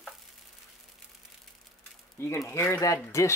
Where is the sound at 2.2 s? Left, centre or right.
Left.